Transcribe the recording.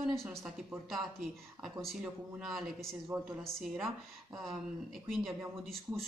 Sono stati portati al Consiglio Comunale che si è svolto la sera e quindi abbiamo discusso.